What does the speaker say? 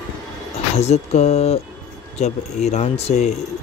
हज़रत का जब ईरान से।